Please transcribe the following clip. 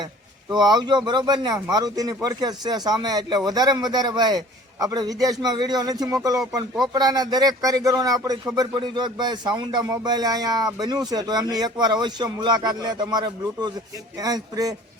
તો આવજો, બરોબર ને? મારુતિની પડખે જ છે સામે. એટલે વધારેમાં વધારે ભાઈ, આપણે વિદેશમાં વિડીયો નથી મોકલવો, પણ પોપડાના દરેક કારીગરોને આપણે ખબર પડી જોઈએ કે ભાઈ, સાઉન્ડા મોબાઈલ અહીંયા બન્યું છે, તો એમની એકવાર અવશ્ય મુલાકાત લે. તમારે Bluetooth, hand free.